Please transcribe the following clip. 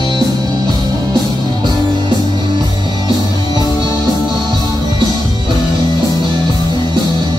(no speech)